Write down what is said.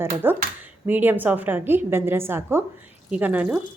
ಇರೋದು. ಮೀಡಿಯಮ್ ಸಾಫ್ಟಾಗಿ ಬೆಂದರೆ ಸಾಕು. ಈಗ ನಾನು.